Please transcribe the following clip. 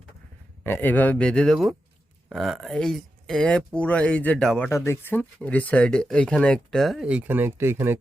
এভাবে বেঁধে দেবো। এই পুরো এই যে ডাবাটা দেখছেন, এর সাইডে এইখানে একটা, এইখানে একটা, এইখানে।